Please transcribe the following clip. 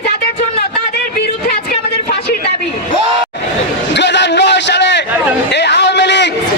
যাদের জন্য তাদের বিরুদ্ধে আজকে আমাদের ফাঁসির দাবি। 2009 সালে এই আওয়ামী লীগ।